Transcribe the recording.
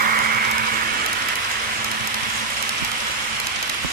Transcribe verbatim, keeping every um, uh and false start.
(no speech)